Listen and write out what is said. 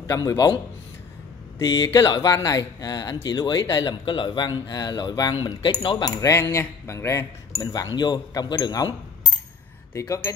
114. Thì cái loại van này anh chị lưu ý đây là một cái loại van mình kết nối bằng ren nha, bằng ren mình vặn vô trong cái đường ống. Thì có cái.